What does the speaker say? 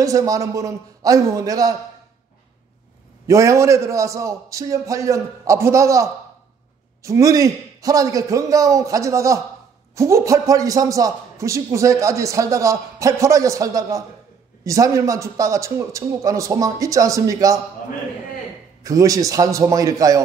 연세 많은 분은 아이고 내가 요양원에 들어가서 7년 8년 아프다가 죽느니 하나님께 건강을 가지다가 9988 234 99세까지 살다가 팔팔하게 살다가 2, 3일만 죽다가 천국 가는 소망 있지 않습니까? 그것이 산 소망일까요?